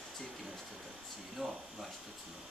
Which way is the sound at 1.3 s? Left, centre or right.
Centre.